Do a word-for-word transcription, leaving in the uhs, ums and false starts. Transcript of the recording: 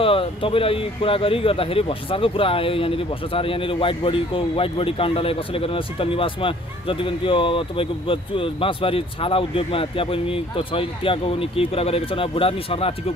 तपाईँले अहिले कुरा गरिगर्दाखेरि भ्रष्टाचारको कुरा आयो। यहाँनिर भ्रष्टाचार, यहाँनिर व्हाइट बडीको व्हाइट बडी काण्डलाई कसैले गरेर शीतल निवासमा जति पनि त्यो तपाईँको बाँसबारी छाला उद्योगमा त्यहाँ पनि त छैन, त्यहाँको पनि केही कुरा गरेको छैन। बुढानी शरणार्थीको।